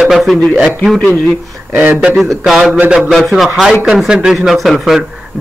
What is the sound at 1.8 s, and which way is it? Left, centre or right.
Speech, right.